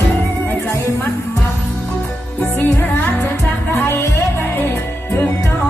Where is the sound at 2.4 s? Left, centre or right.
Left.